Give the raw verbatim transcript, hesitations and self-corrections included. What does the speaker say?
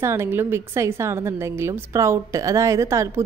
ആണെങ്കിലും big size ആണെന്നുണ്ടെങ്കിലും sprout, അതായത്.